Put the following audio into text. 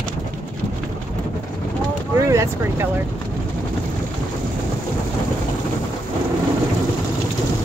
Ooh, that's a pretty color.